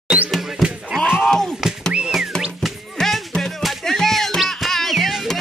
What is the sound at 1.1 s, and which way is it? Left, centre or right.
Slap, centre.